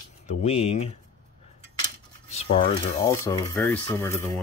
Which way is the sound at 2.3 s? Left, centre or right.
Left.